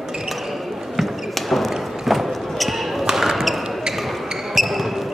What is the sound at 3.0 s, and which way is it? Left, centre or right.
Basketball bounce, centre.